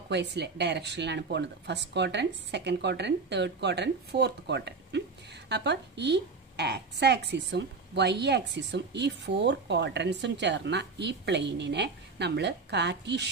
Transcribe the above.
വൈസിലെ ഡയറക്ഷനിലാണ് പോകുന്നത്. First quadrant, second quadrant, third quadrant, fourth quadrant. അപ്പോൾ ഈ എക്സ് ആക്സിസും വൈ ആക്സിസും ഈ ഫോർ ക്വാഡ്രൻസും ചേർന്ന ഈ പ്ലെയിനിനെ നമ്മൾ കാർട്ടീഷ്യൻ.